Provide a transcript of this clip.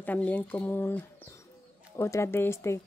También como otra de este.